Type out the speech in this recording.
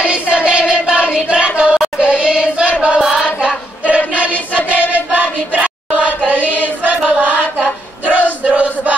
Са девет баби тракалака из Върбалака, тръгнали са девет баби тракалака из Върбалака, друз, друз.